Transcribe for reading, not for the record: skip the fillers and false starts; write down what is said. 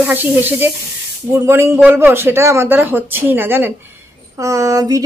হাসি হেসে যে গুড মর্নিং বলবো সেটা আমার দ্বারা হচ্ছেই না, জানেন। ভিডিও।